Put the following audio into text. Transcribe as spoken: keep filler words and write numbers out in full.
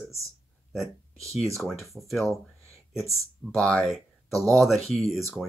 That he is going to fulfill. It's by the law that he is going